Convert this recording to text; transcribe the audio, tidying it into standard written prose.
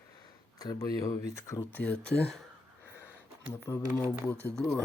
Треба його відкрутити. Напевно, мав бути другий.